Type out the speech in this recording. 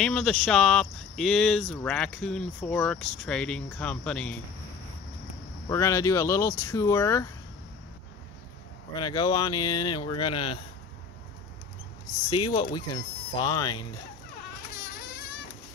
Name of the shop is Raccoon Forks Trading Company. We're going to do a little tour. We're going to go on in and we're going to see what we can find.